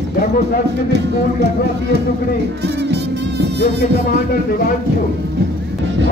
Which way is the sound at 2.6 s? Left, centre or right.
Right.